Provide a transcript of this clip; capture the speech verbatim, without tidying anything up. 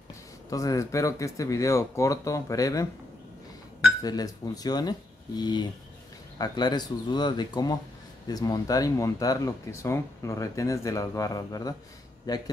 Entonces espero que este video corto, breve, este, les funcione y aclare sus dudas de cómo desmontar y montar lo que son los retenes de las barras, ¿verdad? Ya que